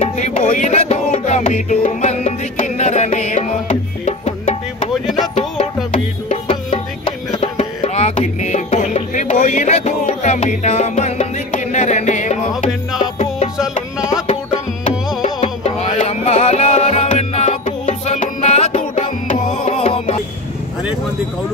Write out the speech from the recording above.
పోయిన తూట మీటు మంది కిన్నరనేమో. పొంటి పోయిన తూట మీటు మంది కిన్నెరనే. కిన్ని పొంటి పోయిన తూట మీట మంది కిన్నెరనేమో. వెన్న పూసలున్న తూటమ్మో. మాయమ్మాలార వెన్న పూసలున్న తూటమ్మో. అనేక మంది కవులు.